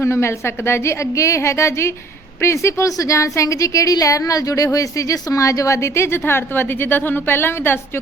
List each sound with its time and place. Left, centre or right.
0.0 s a woman's voice: left